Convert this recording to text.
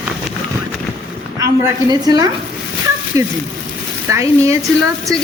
আমরা কিনেছিলাম half KG, তাই নিয়েছিল হচ্ছে।